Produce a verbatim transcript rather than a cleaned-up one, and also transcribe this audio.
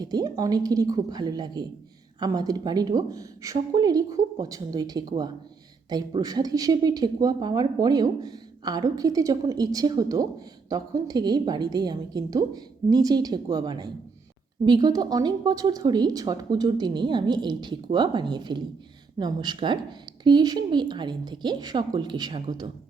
খেতে অনেকেরই খুব ভালো লাগে। আমাদের বাড়িরও সকলেরই খুব পছন্দ এই ঠেকুয়া। তাই প্রসাদ হিসেবে ঠেকুয়া পাওয়ার পরেও আরও খেতে যখন ইচ্ছে হতো, তখন থেকেই বাড়িতেই আমি কিন্তু নিজেই ঠেকুয়া বানাই। বিগত অনেক বছর ধরেই ছট পুজোর দিনেই আমি এই ঠেকুয়া বানিয়ে ফেলি। নমস্কার, creation by R N থেকে সকলকে স্বাগত।